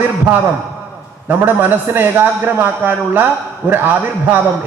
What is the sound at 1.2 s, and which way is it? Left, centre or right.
A man's voice, right.